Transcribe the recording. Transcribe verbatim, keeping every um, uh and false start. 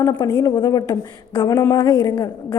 பணியில் உதவட்டும். கவனமாக இருங்கள்.